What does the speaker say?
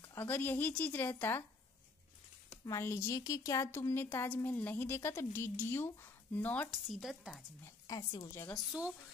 अगर यही चीज रहता, मान लीजिए कि क्या तुमने ताजमहल नहीं देखा, तो did you not see the Taj Mahal, ऐसे हो जाएगा। सो।